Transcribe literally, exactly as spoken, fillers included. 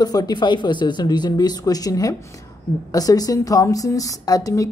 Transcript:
Forty five assertion reason based question है। Assertion Thomson's atomic.